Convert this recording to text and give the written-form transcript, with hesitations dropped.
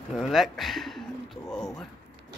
Like over.